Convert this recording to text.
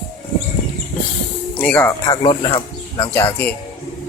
นี่ก็พักรถนะครับ หลังจากที่